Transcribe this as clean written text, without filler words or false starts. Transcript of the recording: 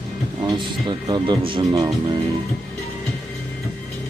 Ось така довжина в неї.